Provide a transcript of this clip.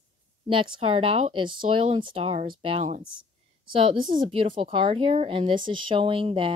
Next card out is Soil and Stars, Balance. So this is a beautiful card here, and this is showing that.